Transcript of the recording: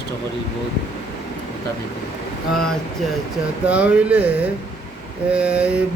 করি বহুত কথা দিতে। আচ্ছা আচ্ছা, তাহলে এই।